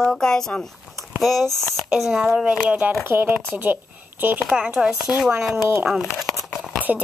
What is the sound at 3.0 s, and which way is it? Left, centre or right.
Speech, right.